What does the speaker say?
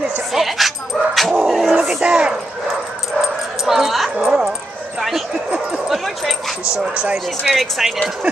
Sit. Oh, look at that. Paw. Good girl. Bonnie. One more trick. She's so excited. She's very excited.